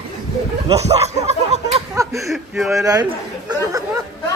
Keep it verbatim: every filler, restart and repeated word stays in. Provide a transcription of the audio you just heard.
ल के भइरहेको?